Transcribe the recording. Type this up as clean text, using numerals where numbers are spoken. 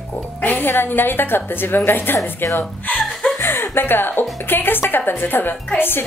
こうメンヘラになりたかった自分がいたんですけど、なんか喧嘩したかったんですよ、多分。嫉